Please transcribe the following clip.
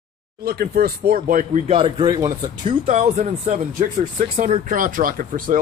Looking for a sport bike, we got a great one. It's a 2007 Gixxer 600 crotch rocket for sale.